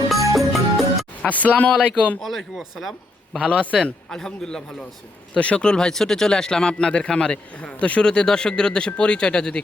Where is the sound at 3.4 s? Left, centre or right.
Left.